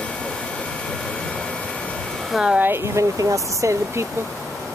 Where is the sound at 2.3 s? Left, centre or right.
Centre.